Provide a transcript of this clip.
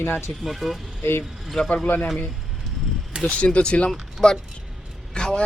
না ঠিক মতো, এই ব্যাপারগুলো নিয়ে আমি দুশ্চিন্ত ছিলাম, বাট খাওয়া।